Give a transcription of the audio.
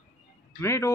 ไม่รู้